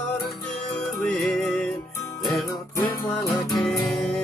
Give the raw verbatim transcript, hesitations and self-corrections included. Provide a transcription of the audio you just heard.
To do it, then I'll quit while I can.